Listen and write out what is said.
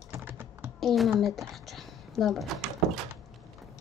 I mamy tarczę. Dobra.